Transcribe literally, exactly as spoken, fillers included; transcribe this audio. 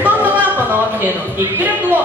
今度はこの尾びれのキック力を。